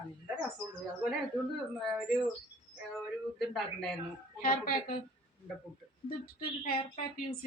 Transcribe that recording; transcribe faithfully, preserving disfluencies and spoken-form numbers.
നല്ല രസമുണ്ട്. അതുപോലെ ഇതുകൊണ്ട് ഒരു ഏ, ഒരു ഇതുണ്ടാക്കണ്ടായിരുന്നു. Hair pack. ഉണ്ടപ്പുട്ട്. ഇതിട്ടിട്ട് hair pack use.